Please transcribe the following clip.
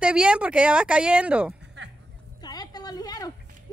Bien porque ya vas cayendo. Cállate lo ligero.